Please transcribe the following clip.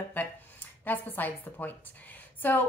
But that's besides the point. So